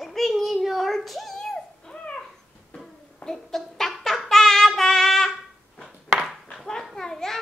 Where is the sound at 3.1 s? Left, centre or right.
Centre.